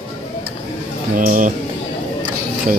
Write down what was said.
Try.